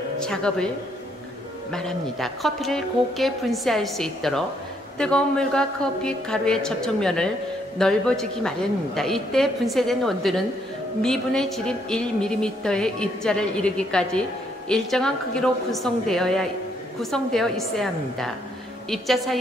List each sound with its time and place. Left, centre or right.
0.2 s speech: centre
1.7 s a woman's voice: centre